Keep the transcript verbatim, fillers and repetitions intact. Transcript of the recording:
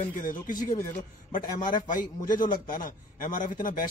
के दे दो, किसी के भी दे दो, but M R F भाई मुझे जो लगता है ना, M R F इतना बेस्ट।